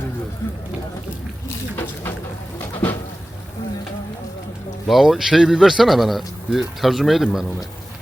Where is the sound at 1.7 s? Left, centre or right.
Left.